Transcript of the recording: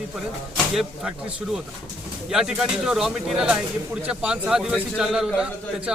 पर्यंत हे फॅक्टरी सुरू होता. या ठिकाणी जो रॉ मटेरियल आहे, हे पुढच्या 5-6 दिवसही चालणार होता. त्याच्या.